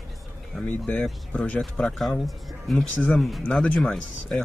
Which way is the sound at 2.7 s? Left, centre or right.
Centre.